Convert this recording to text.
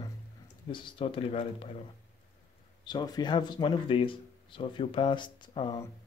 This is totally valid, by the way. So if you have one of these, so if you passed